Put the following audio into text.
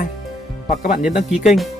hoặc các bạn nhấn đăng ký kênh.